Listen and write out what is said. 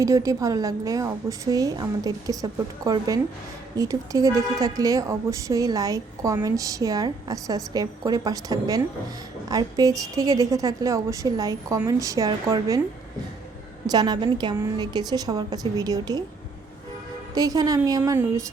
ভিডিওটি ভালো লাগলে অবশ্যই আমাদেরকে সাপোর্ট করবেন। ইউটিউব থেকে দেখে থাকলে অবশ্যই like, comment, share আর সাবস্ক্রাইব করে পাশে থাকবেন। আর পেজ থেকে দেখে থাকলে অবশ্যই like, comment, share করবেন, জানাবেন কেমন লেগেছে সবার কাছে ভিডিওটি। তো এখানে আমি আমার নুডলস।